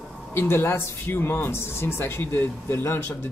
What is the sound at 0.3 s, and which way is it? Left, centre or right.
Speech, left.